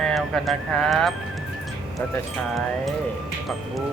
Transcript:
มวกันนะครับ ก็จะใช้ ผักบุ